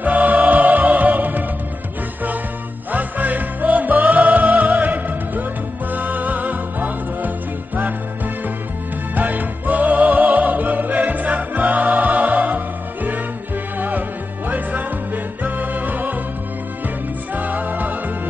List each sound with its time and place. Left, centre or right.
0.0 s music: right
2.9 s music: right
9.1 s music: right